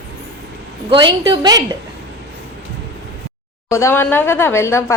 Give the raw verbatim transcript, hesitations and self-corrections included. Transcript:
Going to bed. పోదామన్నావు కదా, వెళ్దాం.